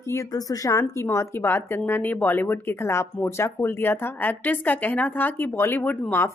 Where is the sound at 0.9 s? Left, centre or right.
Left.